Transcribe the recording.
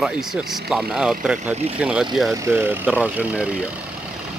الرئيسي خص تطلع معاها الطريق هذه فين غادية هاد الدراجة النارية.